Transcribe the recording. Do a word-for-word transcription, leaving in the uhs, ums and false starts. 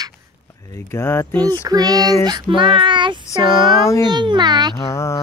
I got this Christmas song in my heart.